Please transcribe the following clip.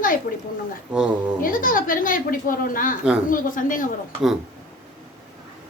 பெருங்காய பொடி போடணுங்க. ஓ ஓ. எதுக்காக பெருங்காய பொடி போடுறோம்னா உங்களுக்கு ஒரு சந்தேகம் வரும்.